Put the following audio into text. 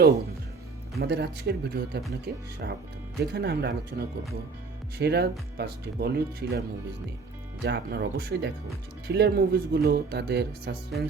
Hello বন্ধুরা, আমাদের আজকের ভিডিওতে আপনাকে স্বাগতম, যেখানে আমরা আলোচনা করব সেরা 5টি বলিউড থ্রিলার মুভিজ নিয়ে, যা আপনার অবশ্যই দেখা উচিত। থ্রিলার মুভিজগুলো তাদের সাসপেন্স।